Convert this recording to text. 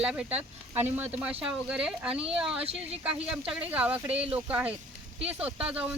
भेटतात आणि मधमाशा वगैरे. आणि अशी जी काही आमच्याकडे गावाकडे लोक आहेत, ती स्वतः जाऊन.